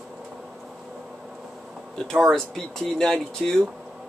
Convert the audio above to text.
The Taurus PT92.